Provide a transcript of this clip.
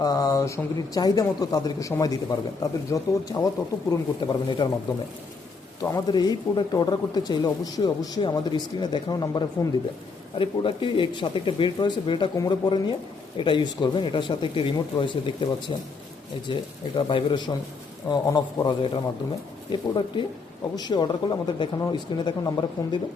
সঙ্গিনীর চাহিদা মতো তাদেরকে সময় দিতে পারবেন, তাদের যত চাওয়া তত পূরণ করতে পারবেন এটার মাধ্যমে। তো আমাদের এই প্রোডাক্ট অর্ডার করতে চাইলে অবশ্যই অবশ্যই আমাদের স্ক্রিনে দেখানো নাম্বারে ফোন দিবেন। আর এই প্রোডাক্টটি এর সাথে একটা বেল্ট রয়েছে, বেল্টটা কোমরে পরে নিয়ে এটা ইউজ করবেন। এটার সাথে একটি রিমোট রয়েছে, দেখতে পাচ্ছেন, এই যে এটা vibration on of করা যায় এটার মাধ্যমে। এই প্রোডাক্টটি অবশ্যই অর্ডার করলে আমাদের স্ক্রিনে দেখানো নাম্বারে ফোন দিবেন।